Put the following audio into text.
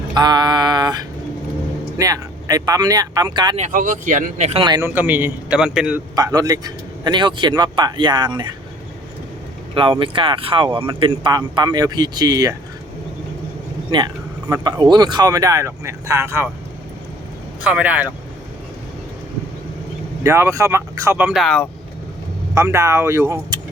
เนี่ยไอ้ปั๊มเนี่ยปั๊มก๊าซเนี่ยเขาก็เขียนในข้างในนู้นก็มี แต่มันเป็นปะรถเล็กอันนี้เขาเขียนว่าปะยางเนี่ย เราไม่กล้าเข้าอ่ะ มันเป็นปั๊ม LPG อ่ะ เนี่ย มันปะโอ้ยมันเข้าไม่ได้หรอกเนี่ย ทางเข้าอะ เข้าไม่ได้หรอก เดี๋ยวเอาไปเข้าปั๊มดาว ปั๊มดาวอยู่